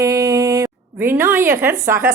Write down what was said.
Vinayagar.